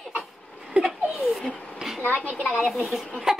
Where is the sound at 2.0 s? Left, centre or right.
Left.